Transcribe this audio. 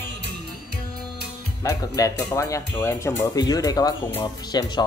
Máy cực đẹp cho các bác nhé. Rồi em sẽ mở phía dưới đây các bác cùng xem sò.